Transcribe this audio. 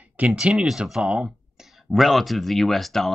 Continues to fall relative to the U.S. dollar.